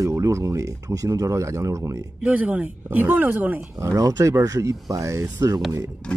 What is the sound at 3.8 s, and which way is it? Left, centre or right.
Speech, right.